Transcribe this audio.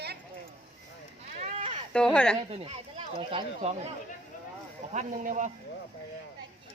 โตเท่าไหร่ ตัวนี้เดี๋ยว32นี่เอา1,000ได้ปะ